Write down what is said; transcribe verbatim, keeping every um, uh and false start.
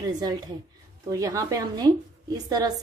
Result है। तो यहाँ पे हमने इस तरह से।